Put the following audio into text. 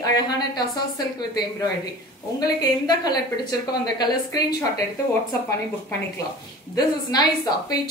அழகான tussar silk with embroidery. உங்களுக்கு எந்த கலர் பிடிச்சிருக்கோ அந்த கலர் ஸ்கிரீன்ஷாட் எடுத்து வாட்ஸ்அப் பண்ணி புக் பண்ணிக்கலாம். This is nice. Peach.